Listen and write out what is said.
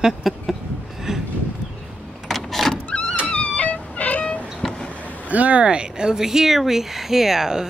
All right, over here we have